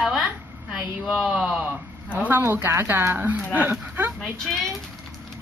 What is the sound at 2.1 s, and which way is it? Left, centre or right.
Speech, centre.